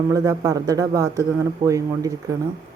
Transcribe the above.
നമ്മളിതാ പർദ്ദയുടെ ഭാഗത്തേക്ക് അങ്ങനെ പോയിക്കൊണ്ടിരിക്കുകയാണ്.